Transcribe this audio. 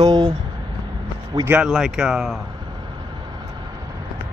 So we got like a.